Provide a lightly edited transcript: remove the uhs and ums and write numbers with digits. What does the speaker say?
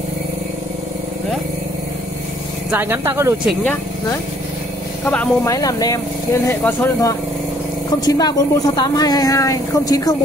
Đấy. Dài ngắn ta có điều chỉnh nhá. Đấy. Các bạn mua máy làm nem liên hệ qua số điện thoại 0934468222 0904.